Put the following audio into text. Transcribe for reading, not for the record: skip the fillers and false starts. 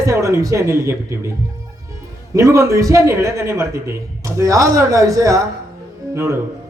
ಗೌಡನ ವಿಷಯ ನಿಲ್ಲಿಗೆ ಬಿಟ್ಟು ಬಿಡಿ. ನಿಮಗೊಂದು ವಿಷಯ ಹೇಳದೇನೆ ಮರ್ತಿದ್ದೆ. ಅದು ಯಾವ್ದಣ್ಣ ವಿಷಯ? ನೋಡು.